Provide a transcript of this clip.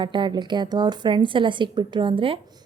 ಆಟ ಆಡಲಿಕ್ಕೆ. ಅಥವಾ ಅವ್ರ ಫ್ರೆಂಡ್ಸ್ ಎಲ್ಲ ಸಿಕ್ಬಿಟ್ರು ಅಂದರೆ.